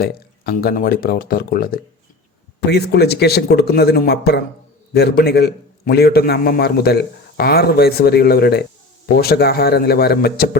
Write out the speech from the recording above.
Anganwadi പ്രവർത്തകർക്കുള്ളത്. Pre school education കൊടുക്കുന്നതിനും അപ്പുറം ഗർഭിണികൾ, മുലയൂട്ടുന്ന അമ്മമാർ മുതൽ 6 വയസ്സ് വരെയുള്ളവരുടെ പോഷകാഹാര നിലവാരം മെച്ചപ്പെടുത്തുക.